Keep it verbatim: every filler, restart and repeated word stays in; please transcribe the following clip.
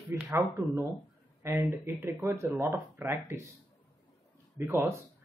We have to know, and it requires a lot of practice, because